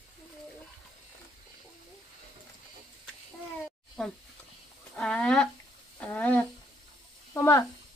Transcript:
À, à. Không à.